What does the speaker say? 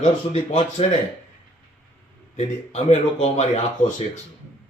ઘર સુધી પહોંચશે ને તેથી અમે લોકો અમારી આંખો શેકશું.